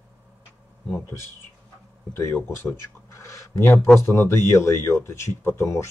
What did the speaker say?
Ну, то есть, это ее кусочек. Мне просто надоело ее точить, потому